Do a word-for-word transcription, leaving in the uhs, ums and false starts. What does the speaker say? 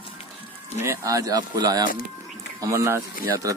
मैं आज आपको लाया हूँ अमरनाथ यात्रा।